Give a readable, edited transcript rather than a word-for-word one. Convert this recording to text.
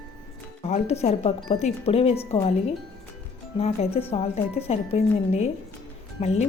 Salt సరిపోకపోతే ఇప్పుడే వేసుకోవాలి. నాకైతే సాల్ట్ అయితే సరిపోయిందండి. మళ్ళీ.